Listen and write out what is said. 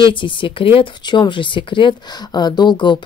Третий секрет, в чем же секрет долгого